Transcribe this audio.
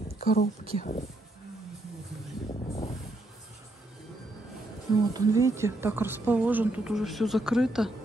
Коробки. Вот он, видите, так расположен. Тут уже все закрыто.